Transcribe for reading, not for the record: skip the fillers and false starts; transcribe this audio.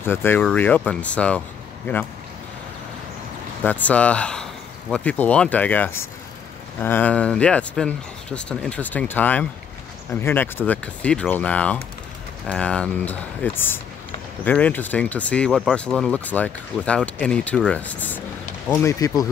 That they were reopened. So, you know, that's what people want, I guess. And yeah, it's been just an interesting time. I'm here next to the cathedral now, and it's very interesting to see what Barcelona looks like without any tourists. Only people who